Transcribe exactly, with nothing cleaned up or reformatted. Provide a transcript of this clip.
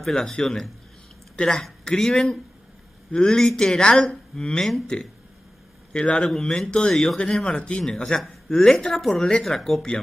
Apelaciones transcriben literalmente el argumento de Diógenes Martínez. O sea, letra por letra copian.